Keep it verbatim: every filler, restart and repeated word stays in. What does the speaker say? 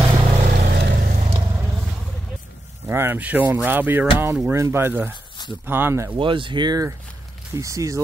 All right, I'm showing Robbie around. We're in by the, the pond that was here. He sees a